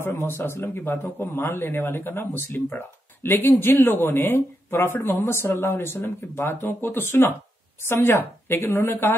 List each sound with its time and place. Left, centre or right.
0.1 s speech: left